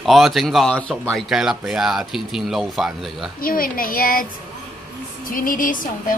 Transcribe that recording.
我整個粟米雞粒俾阿天天撈飯食啊！因為你啊煮呢啲餸俾。